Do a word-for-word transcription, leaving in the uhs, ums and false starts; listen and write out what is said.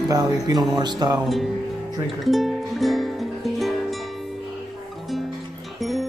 Valley Pinot Noir style drinker.